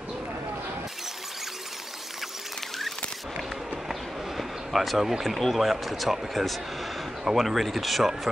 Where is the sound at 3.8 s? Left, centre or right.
Centre.